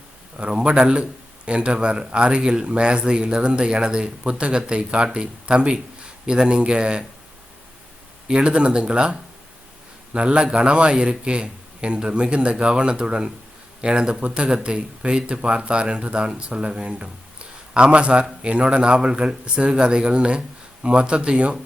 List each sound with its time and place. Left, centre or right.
0.3 s speech: right
8.3 s speech: right